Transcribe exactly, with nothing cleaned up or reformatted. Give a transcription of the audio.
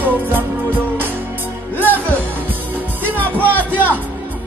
Level in a party.